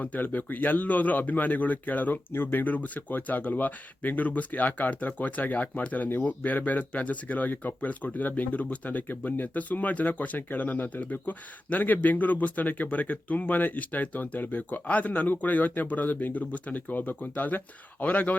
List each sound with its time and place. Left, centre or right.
0.0 s speech: left
2.3 s speech: left